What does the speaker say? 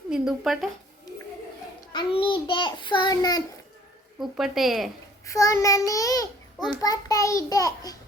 ನಿಂದು ಉಪ್ಪಟೆ? ಅನ್ನಿದೆ ಫೋನ್. ಉಪ್ಪಟೆ. ಫೋನಲ್ಲಿ ಉಪ್ಪಟ್ಟ ಇದೆ.